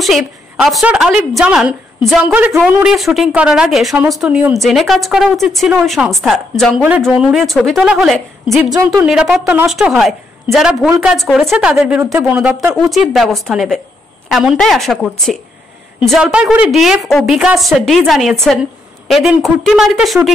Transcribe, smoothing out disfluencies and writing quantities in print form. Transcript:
সচিব আফসার আলিফ জানান, জঙ্গলে ড্রোন উড়িয়ে শুটিং করার আগে সমস্ত নিয়ম জেনে কাজ করা উচিত ছিল ওই সংস্থার। জঙ্গলে ড্রোন উড়িয়ে ছবি তোলা হলে জীবজন্তুর নিরাপত্তা নষ্ট হয়। যারা ভুল কাজ করেছে তাদের বিরুদ্ধে বন দপ্তর উচিত ব্যবস্থা নেবে, এমনটাই আশা করছি। জলপাইগুড়ি ডিএফ ও বিকাশ ডি জানিয়েছেন, এদিন খুট্টিমারিতে শুটিং।